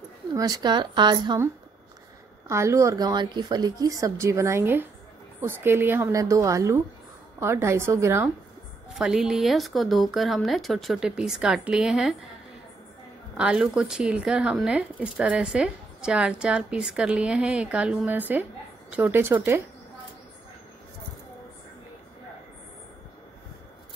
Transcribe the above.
नमस्कार, आज हम आलू और गंवार की फली की सब्जी बनाएंगे। उसके लिए हमने 2 आलू और 250 ग्राम फली ली है। उसको धोकर हमने छोटे छोटे पीस काट लिए हैं। आलू को छीलकर हमने इस तरह से 4-4 पीस कर लिए हैं एक आलू में से छोटे छोटे।